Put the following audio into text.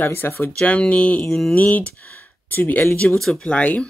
Visa for Germany, you need to be eligible to apply.